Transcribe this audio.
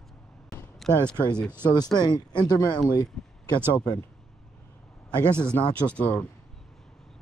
That is crazy. So this thing intermittently gets open. I guess it's not just a